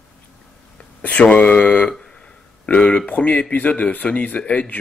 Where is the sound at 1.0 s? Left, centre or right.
Left.